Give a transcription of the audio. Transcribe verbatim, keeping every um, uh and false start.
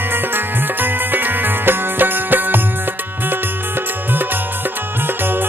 (no speech)